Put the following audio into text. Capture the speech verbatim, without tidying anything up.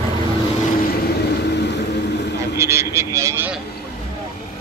आज की डेट में क्राइम है।